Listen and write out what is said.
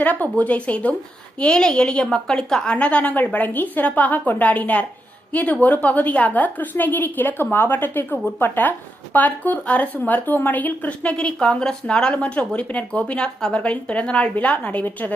சிறப்பு பூஜை செய்தும் ஏழை எளிய மக்களுக்கு அன்னதானங்கள் வழங்கி சிறப்பாக கொண்டாடினர். இது ஒரு பகுதியாக கிருஷ்ணகிரி கிழக்கு மாவட்டத்திற்கு உட்பட்ட பர்கூர் அரசு மருத்துவமனையில் கிருஷ்ணகிரி காங்கிரஸ் நாடாளுமன்ற உறுப்பினர் கோபிநாத் அவர்களின் பிறந்தநாள் விழா நடைபெற்றது.